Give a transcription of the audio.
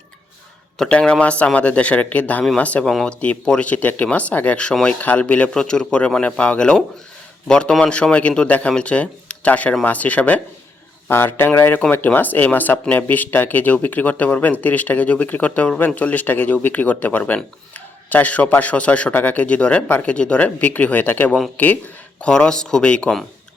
তো ট্যাংরা মাছ আমাদের দেশের একটি দামি মাছ এবং অতি পরিচিত একটি মাছ। আগে এক সময় খাল বিলে প্রচুর পরিমাণে পাওয়া গেলেও বর্তমান সময় কিন্তু দেখা মিলছে চাষের মাছ হিসাবে। আর ট্যাংরা এরকম একটি মাছ, এই মাছ আপনি 20টা কেজিও বিক্রি করতে পারবেন, 30টা কেজিও বিক্রি করতে পারবেন, 40টা কেজিও বিক্রি করতে পারবেন। 400, 500, 600 টাকা কেজি দরে পার কেজি দরে বিক্রি হয়ে থাকে এবং কি খরচ খুবই কম।